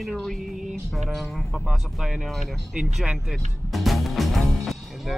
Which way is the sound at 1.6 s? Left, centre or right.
Centre.